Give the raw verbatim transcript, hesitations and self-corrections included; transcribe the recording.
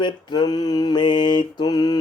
வெற்றம் மேய்த்தும்.